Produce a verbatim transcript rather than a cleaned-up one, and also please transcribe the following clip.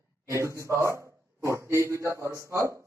A to the power four. এই দুইটা পরস্পর।